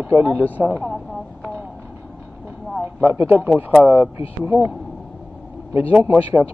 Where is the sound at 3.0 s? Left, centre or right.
Right.